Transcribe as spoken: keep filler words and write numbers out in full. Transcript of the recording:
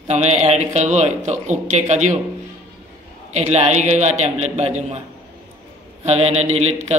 તમે એડ કરવું હોય તો ઓકે કર્યું એટલે આવી ગયું આ ટેમ્પલેટ બાજુમાં. હવે એને ડિલીટ.